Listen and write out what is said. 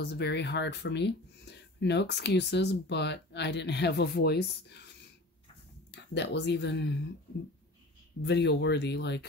Was very hard for me. No excuses, but I didn't have a voice that was even video worthy. Like,